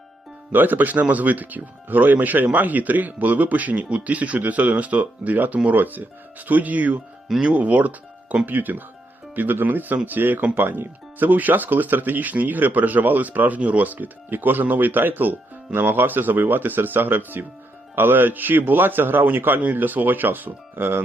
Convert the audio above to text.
Давайте почнемо з витоків. Герої Меча і Магії 3 були випущені у 1999 році студією New World Computing під видавництвом цієї компанії. Це був час, коли стратегічні ігри переживали справжній розквіт, і кожен новий тайтл намагався завоювати серця гравців. Але чи була ця гра унікальною для свого часу?